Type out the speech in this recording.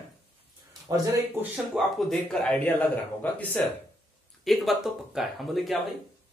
और जरा एक क्वेश्चन को आपको देखकर आइडिया लग रहा होगा कि सर एक बात तो पक्का है। हम बोले क्या भाई?